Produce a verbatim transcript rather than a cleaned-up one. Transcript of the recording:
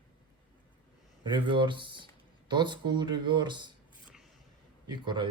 Reverse, Toedscool Reverse і Корай.